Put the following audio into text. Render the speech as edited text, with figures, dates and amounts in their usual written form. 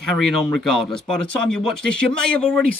Carrying on regardless. By the time you watch this, you may have already